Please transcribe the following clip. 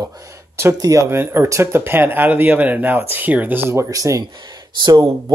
Took the oven, or took the pan out of the oven, and now it's here. This is what you're seeing. So.